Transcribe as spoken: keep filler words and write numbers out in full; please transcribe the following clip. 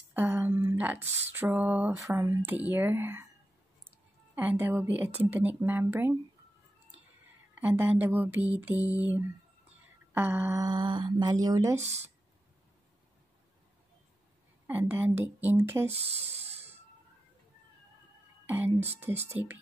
Um, let's draw from the ear, and there will be a tympanic membrane, and then there will be the uh, malleolus, and then the incus and the stapes.